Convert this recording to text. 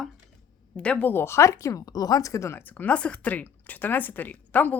Де було Харків, Луганськ і Донецьк. У нас їх три, 14 рік. Там було.